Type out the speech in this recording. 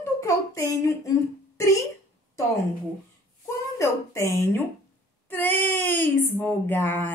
Que eu tenho um tritongo? Quando eu tenho três vogais.